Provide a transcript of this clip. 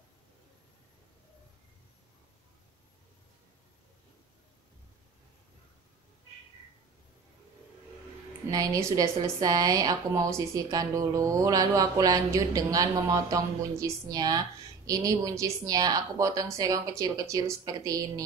Nah, ini sudah selesai, aku mau sisihkan dulu. Lalu aku lanjut dengan memotong buncisnya. Ini buncisnya aku potong serong kecil-kecil seperti ini.